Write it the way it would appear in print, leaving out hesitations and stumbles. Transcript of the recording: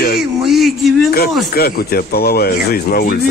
Мои 90. Как у тебя половая жизнь на улице?